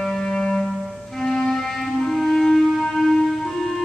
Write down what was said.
(no speech)